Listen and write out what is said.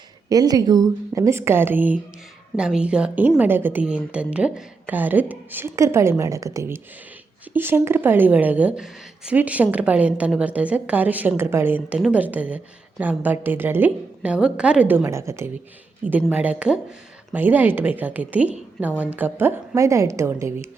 ಎಲ್ರಿಗೂ ನಮಸ್ಕಾರ ರೀ. ನಾವೀಗ ಏನು ಮಾಡಾಕತ್ತೀವಿ ಅಂತಂದ್ರೆ ಖಾರದ ಶಂಕರಪಾಳಿ ಮಾಡಾಕತ್ತೀವಿ. ಈ ಶಂಕರಪಾಳಿ ಒಳಗೆ ಸ್ವೀಟ್ ಶಂಕರಪಾಳಿ ಅಂತಲೂ ಬರ್ತದೆ, ಖಾರದ ಶಂಕರಪಾಳಿ ಅಂತಲೂ ಬರ್ತದೆ. ನಾವು ಬಟ್ ಇದರಲ್ಲಿ ನಾವು ಖಾರದ್ದು ಮಾಡಾಕತ್ತೀವಿ. ಇದನ್ನು ಮಾಡೋಕೆ ಮೈದಾ ಹಿಟ್ಟು ಬೇಕಾಕೈತಿ. ನಾವು 1 ಕಪ್ ಮೈದಾ ಹಿಟ್ಟು ತೊಗೊಂಡೇವಿ.